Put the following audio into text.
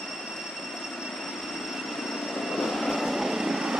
(no speech)